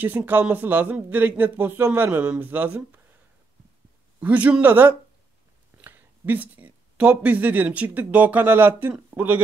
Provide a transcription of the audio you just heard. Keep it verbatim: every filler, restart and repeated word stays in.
Kesin kalması lazım. Direkt net pozisyon vermememiz lazım. Hücumda da biz top bizde diyelim. Çıktık. Doğukan Alaaddin burada.